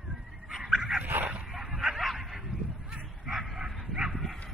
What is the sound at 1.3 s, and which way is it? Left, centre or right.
Dog, centre.